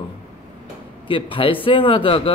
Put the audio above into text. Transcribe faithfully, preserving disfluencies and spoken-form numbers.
이게 발생하다가.